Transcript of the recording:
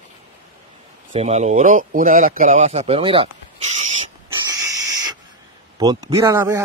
Se malogró una de las calabazas, pero mira. Mira la abeja.